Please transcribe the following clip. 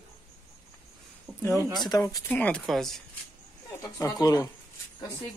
É o que você tava acostumado quase. A coroa.